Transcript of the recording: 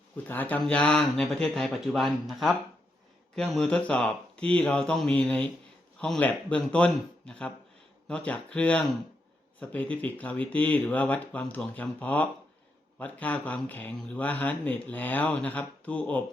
อุตสาหกรรมยางในประเทศไทยปัจจุบันนะครับ เครื่องมือทดสอบที่เราต้องมีในห้องแลบเบื้องต้นนะครับ นอกจากเครื่อง Specific Gravity หรือว่าวัดความถ่วงจำเพาะ วัดค่าความแข็งหรือว่า Hardness แล้วนะครับ ตู้อบ